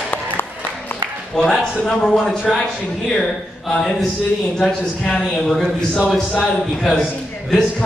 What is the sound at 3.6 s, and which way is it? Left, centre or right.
A man's voice, centre.